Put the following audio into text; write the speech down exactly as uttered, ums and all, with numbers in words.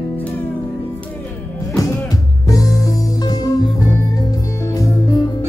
Two, three.